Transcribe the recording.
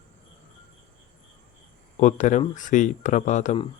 ഉത്തരം സി പ്രഭാതം.